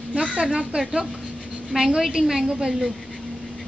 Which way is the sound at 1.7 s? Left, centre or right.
Centre.